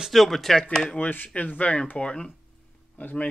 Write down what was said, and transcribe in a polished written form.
Still protected, which is very important. Let's make